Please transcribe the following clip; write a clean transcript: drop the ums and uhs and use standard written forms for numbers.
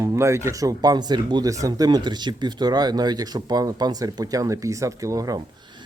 Навіть якщо панцир буде сантиметр чи півтора, навіть якщо панцир потягне 50 кг.